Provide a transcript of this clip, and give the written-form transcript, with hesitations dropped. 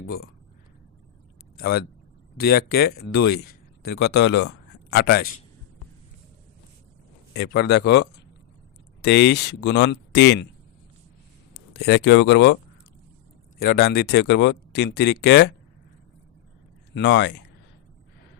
আবার 2 একে 2, তাহলে কত হলো? 28। এরপর দেখো 23 গুণন 3, এটা কীভাবে করব? এটা ডান দিক থেকে করবো। 3 তিরিকে 9।